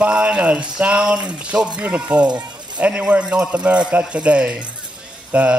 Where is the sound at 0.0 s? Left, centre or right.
Centre.